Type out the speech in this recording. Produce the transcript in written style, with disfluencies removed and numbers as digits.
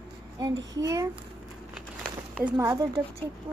And here is my other duct tape.